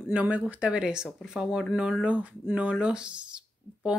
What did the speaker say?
No me gusta ver eso. Por favor, no los pongan.